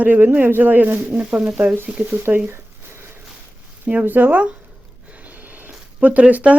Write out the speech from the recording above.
Гривень. Ну, я взяла, я не пам'ятаю, скільки тут їх. Я взяла по 300.